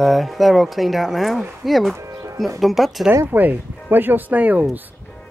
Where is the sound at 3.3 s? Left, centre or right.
Right.